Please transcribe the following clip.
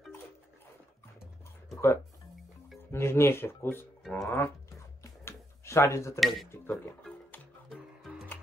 Такой нежнейший вкус. Шарит за тренд в ТикТоке.